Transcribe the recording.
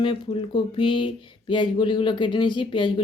ফুলকপি, পেঁয়াজ কলিগুলো কেটে নিয়েছি। পেঁয়াজগুলি।